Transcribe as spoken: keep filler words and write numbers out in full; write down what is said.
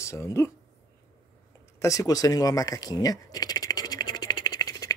Coçando. Tá se coçando igual uma macaquinha.